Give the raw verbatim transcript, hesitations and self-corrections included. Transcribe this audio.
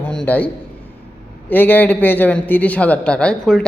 Hyundai. এই গাড়িটি পেয়ে যাবেন তিরিশ হাজার টাকায় ফুল।